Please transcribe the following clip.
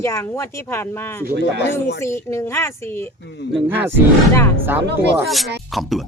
อย่างงวดที่ผ่านมา 14 154 154 จ้ะ สามตัว คำเตือน